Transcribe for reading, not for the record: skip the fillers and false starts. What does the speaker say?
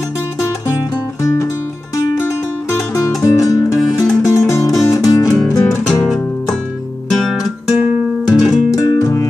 (no speech)